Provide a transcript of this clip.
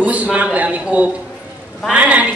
Kuhusu mambo ya mikopo, maana ni